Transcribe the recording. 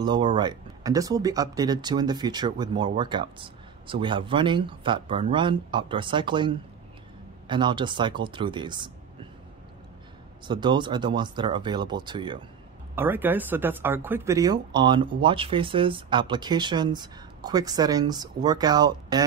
Lower right. And this will be updated too in the future with more workouts. So we have running, Fat Burn Run, outdoor cycling, and I'll just cycle through these. So those are the ones that are available to you. Alright guys, so that's our quick video on watch faces, applications, quick settings, workout, and